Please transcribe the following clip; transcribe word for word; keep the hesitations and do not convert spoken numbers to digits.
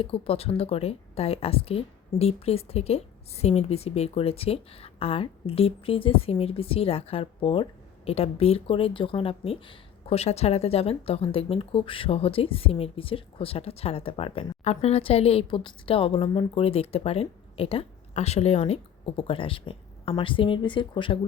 খুব পছন্দ করে, তাই আজকে ডিপ ফ্রিজ থেকে সিমের বিচি বের করেছি। আর ডিপ ফ্রিজে সিমের বিচি রাখার পর এটা বের করে যখন আপনি খোসা ছাড়াতে যাবেন তখন দেখবেন খুব সহজেই সিমের বীজের খোসাটা ছাড়াতে পারবেন। আপনারা চাইলে এই পদ্ধতিটা অবলম্বন করে দেখতে পারেন, এটা আসলে অনেক উপকার আসবে। আমার সিমের বীজের খোসাগুলো।